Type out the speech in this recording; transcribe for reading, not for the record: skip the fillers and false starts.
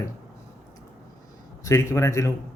ശരിക്കും പറയാൻ വെച്ചാൽ.